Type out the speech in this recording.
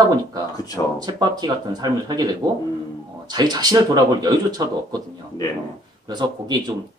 보니까 그쵸. 쳇바퀴 같은 삶을 살게 되고 자기 자신을 돌아볼 여유조차도 없거든요. 네. 그래서 거기에 좀.